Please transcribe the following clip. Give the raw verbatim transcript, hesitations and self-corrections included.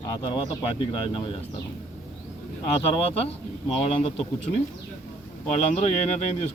ఆ తర్వాత పార్టీకి రాజీనామా చేస్తాను. ఆ తర్వాత మా వాళ్ళందరితో కూర్చుని వాళ్ళందరూ ఏ నిర్ణయం తీసుకు.